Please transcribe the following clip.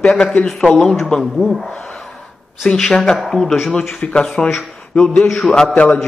Pega aquele solão de Bangu, você enxerga tudo, as notificações. Eu deixo a tela de